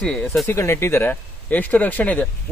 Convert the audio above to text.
ಸಸಿಗಳು ನೆಟ್ಟಿದ್ದಾರೆ, ಎಷ್ಟು ರಕ್ಷಣೆ ಇದೆ.